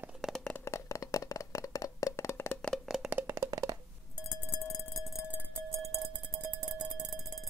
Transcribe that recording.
(no speech)